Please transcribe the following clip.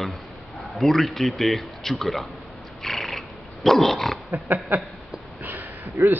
Burrikete Chukura. You're the